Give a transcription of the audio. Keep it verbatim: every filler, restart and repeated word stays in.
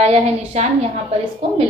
है निशान, यहाँ पर इसको मिला।